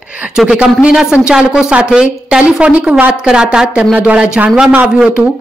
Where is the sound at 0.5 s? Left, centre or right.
Centre.